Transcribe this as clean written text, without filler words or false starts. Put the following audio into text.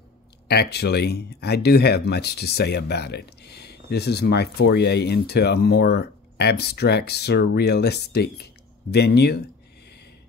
Actually, I do have much to say about it. This is my foray into a more abstract, surrealistic venue.